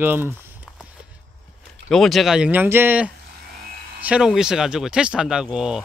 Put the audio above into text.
지금 요건 제가 영양제 새로운 게 있어 가지고 테스트 한다고.